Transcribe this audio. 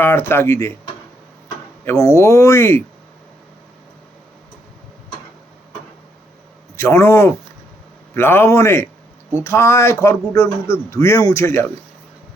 তাগিদে। এবং ওই জনপ্লাবনে কোথায় খড়কুটোর মতো ধুয়ে মুছে যাবে।